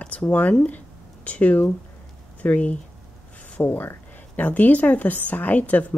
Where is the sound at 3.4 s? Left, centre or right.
Left.